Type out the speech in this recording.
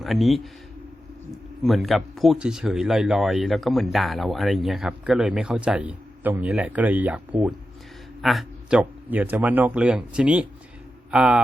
อันนี้ เหมือนกับพูดเฉยๆลอยๆ แล้วก็เหมือนด่าเราอะไรอย่างเงี้ยครับ ก็เลยไม่เข้าใจตรงนี้แหละก็เลยอยากพูด อ่ะจบเดี๋ยวจะว่านอกเรื่อง ทีนี้